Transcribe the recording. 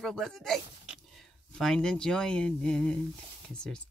Blessed day. Finding joy in it, because there's